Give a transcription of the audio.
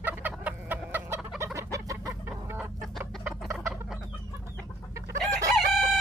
(no speech)